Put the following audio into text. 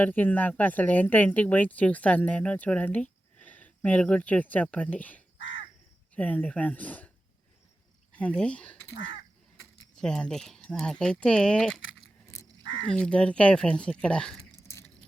దొరికింది నాకు. అసలు ఏంటో ఇంటికి పోయి చూస్తాను నేను. చూడండి, మీరు కూడా చూసి చెప్పండి. చూడండి ఫ్రెండ్స్, అది చూడండి. నాకైతే ఈ దొరికాయి ఫ్రెండ్స్ ఇక్కడ.